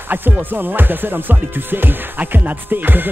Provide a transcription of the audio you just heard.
I saw a sunlight, I said, I'm sorry to say, I cannot stay, 'cause.